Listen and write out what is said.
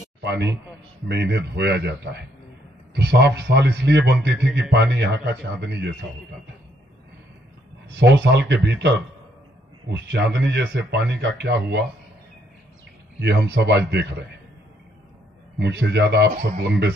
पानी में इन्हें धोया जाता है। तो सॉफ्ट साल इसलिए बनती थी कि पानी यहाँ का चांदनी जैसा होता था। 100 साल के भीतर उस चांदनी जैसे पानी का क्या हुआ, ये हम सब आज देख रहे हैं। मुझसे ज्यादा आप सब लंबे।